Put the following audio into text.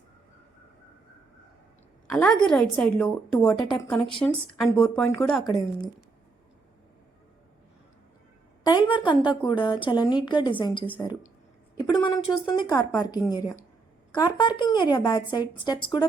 అలాగే రైట్ సైడ్లో two water tap connections and bore point కూడా అక్కడే ఉంది. టైల్ వర్క్ అంతా కూడా చాలా నీట్గా డిజైన్ చేశారు. ఇప్పుడు మనం చూస్తుంది car parking area. Car parking area back side steps కూడా.